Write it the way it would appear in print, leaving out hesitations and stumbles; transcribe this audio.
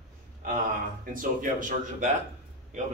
And so if you have a shortage of that, you have